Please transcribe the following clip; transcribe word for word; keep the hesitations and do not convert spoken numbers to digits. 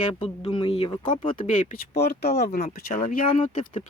Я буду, думаю, її викопувати, бо я її підшпортала, вона почала в'янути в теплиці.